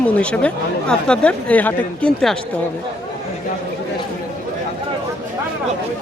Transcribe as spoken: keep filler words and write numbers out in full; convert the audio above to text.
মন হিসেবে আপনাদের এই হাটে কিনতে আসতে হবে।